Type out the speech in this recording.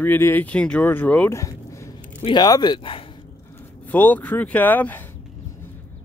388 King George Road. We have it. Full crew cab.